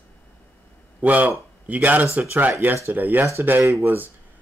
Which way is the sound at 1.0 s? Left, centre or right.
Right.